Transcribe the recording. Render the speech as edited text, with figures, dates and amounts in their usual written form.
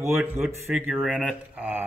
Wood, good figure in it.